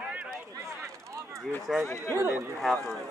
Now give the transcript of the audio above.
June says it's within half of.